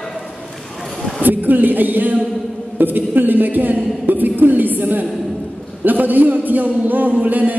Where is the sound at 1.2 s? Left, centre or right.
Right.